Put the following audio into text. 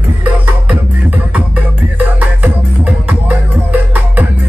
Mash up the place, turn up the bass and make some sound, boy run.